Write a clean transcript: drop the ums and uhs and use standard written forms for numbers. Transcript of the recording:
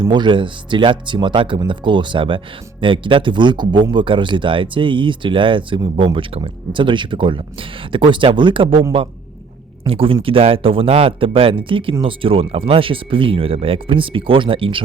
Може стріляти цими атаками навколо себе, кидати велику бомбу, яка розлітається, і стріляє цими бомбочками. Це, до речі, прикольно. Так ось ця велика бомба, яку він кидає, то вона тебе не тільки наносить урон, а вона ще сповільнює тебе, як в принципі кожна інша.